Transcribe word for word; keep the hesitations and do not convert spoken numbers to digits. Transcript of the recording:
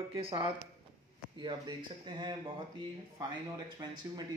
के साथ। ये आप देख सकते हैं, बहुत ही फाइन और एक्सपेंसिव मटेरियल।